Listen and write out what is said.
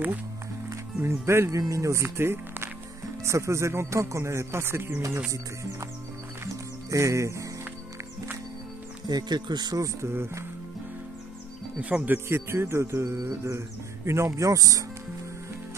Une belle luminosité. Ça faisait longtemps qu'on n'avait pas cette luminosité. Et quelque chose de... une forme de quiétude, une ambiance.